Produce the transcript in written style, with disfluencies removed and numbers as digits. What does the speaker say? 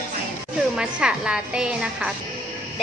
คือมัทฉะลาเต้นะคะ